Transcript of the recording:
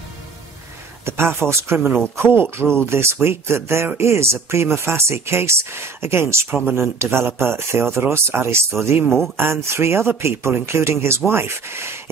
The Paphos Criminal Court ruled this week that there is a prima facie case against prominent developer Theodoros Aristodemou and three other people, including his wife,